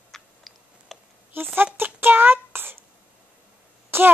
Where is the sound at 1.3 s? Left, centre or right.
Right.